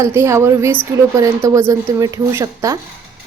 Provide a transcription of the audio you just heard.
ह्यावर 20 किलोपर्यंत वजन तुम्ही ठेवू शकता.